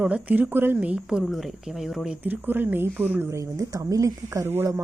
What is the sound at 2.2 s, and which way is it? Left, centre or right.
Speech, right.